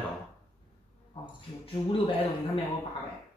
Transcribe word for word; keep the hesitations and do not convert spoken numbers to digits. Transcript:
哦，就值五六百的东西，他卖我八百。